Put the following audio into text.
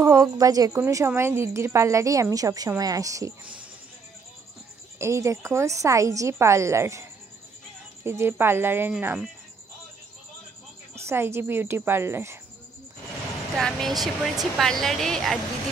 হোক বা যে কোনো সময় দিদির পার্লারেই আমি সব সময় আসি। এই দেখো সাইজি পার্লার, দিদির পার্লারের নাম সাইজি বিউটি পার্লার। তো আমি এসে পড়েছি পার্লারে, আর দিদি।